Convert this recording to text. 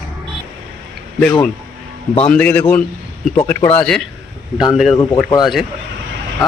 দেখুন বাম দিকে দেখুন পকেট করা আছে, ডান দিকে দেখুন পকেট করা আছে।